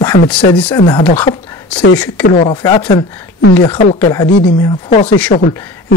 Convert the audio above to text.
محمد السادس أن هذا الخط سيشكل رافعة لخلق العديد من فرص الشغل.